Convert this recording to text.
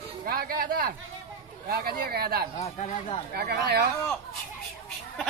Ka, ka, dah. Ka, ka dia, ka, dah. Ah, ka, dah. Ka, ka, ka, ya.